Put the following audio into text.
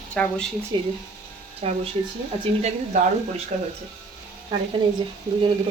চা বসিয়েছি, এই যে চা বসিয়েছি, আর চিনিটা কিন্তু দারুণ পরিষ্কার হয়েছে। আর এখানে এই যে দুজনে দুটো।